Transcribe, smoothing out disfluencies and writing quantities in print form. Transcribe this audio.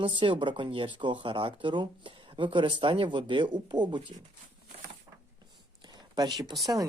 Носив браконьєрського характеру, використання води у побуті. Перші поселення.